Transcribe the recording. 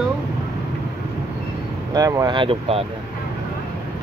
Đây mà 20 tờ nha.